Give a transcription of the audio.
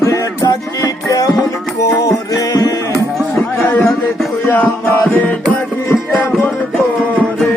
ডাকি কেমন করে, শিখাইয়া দে তুই আমারে ডাকি কেমন করে।